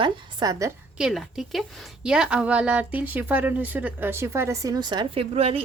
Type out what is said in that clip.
सादर केला. ठीक आहे. या अहवालातील शिफारसीनुसार फेब्रुवारी.